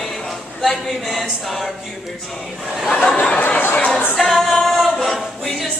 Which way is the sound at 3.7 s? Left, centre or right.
Left.